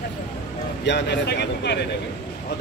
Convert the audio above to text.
यहाँ।